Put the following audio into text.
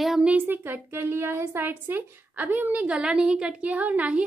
हमने इसे कट कर लिया है साइड से। अभी हमने गला नहीं कट किया है और ना ही।